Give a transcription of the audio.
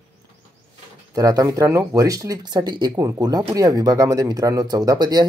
तर आता मित्रांनो, वरिष्ठ लिपिकसाठी एकूण कोल्हापूर या विभागामध्ये मित्रांनो 14 पदे आहेत.